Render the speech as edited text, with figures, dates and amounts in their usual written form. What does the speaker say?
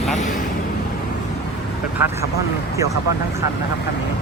เป็น part คาร์บอนเกี่ยวคาร์บอนทั้งคันนะครับคันนี้